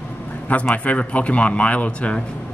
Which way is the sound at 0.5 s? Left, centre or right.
Left.